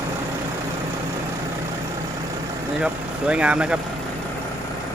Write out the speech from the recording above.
นี่ครับสวยงามนะครับ